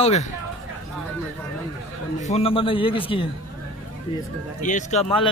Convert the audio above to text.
हो गया। Phone number नहीं, ये किसकी है? ये इसका माल।